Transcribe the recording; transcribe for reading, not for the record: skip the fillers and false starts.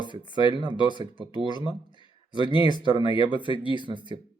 Досить сильна, досить потужна. З однієї сторони, я би це дійсності.